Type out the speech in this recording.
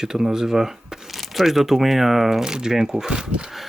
Się to nazywa. Coś do tłumienia dźwięków.